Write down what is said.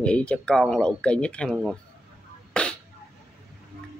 Nghĩ cho con là ok nhất ha mọi người.